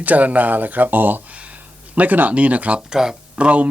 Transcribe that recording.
จารณาล่ะครับ อ๋อ ในขณะนี้นะครับ ครับ เรา